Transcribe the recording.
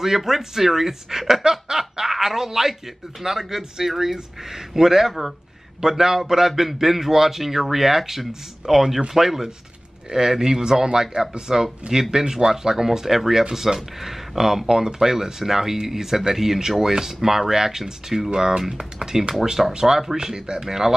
The Abridged series. I don't like it. It's not a good series, whatever. But I've been binge watching your reactions on your playlist. And he was on like episode, he had binge watched like almost every episode on the playlist. And now he said that he enjoys my reactions to Team 4 Star. So I appreciate that, man.